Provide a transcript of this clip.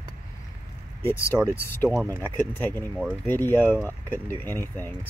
It started storming. I couldn't take any more video. I couldn't do anything.